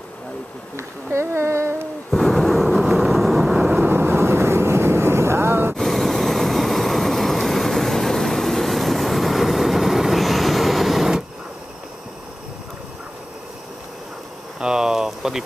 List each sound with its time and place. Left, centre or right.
0.7 s female singing: right
2.0 s a sound: centre
3.0 s vehicle: centre
3.8 s vehicle: right
5.8 s vehicle: centre
14.6 s a sound: centre